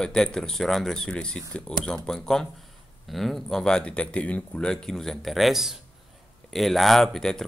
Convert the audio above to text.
Peut-être se rendre sur le site ozon.com. On va détecter une couleur qui nous intéresse. Et là, peut-être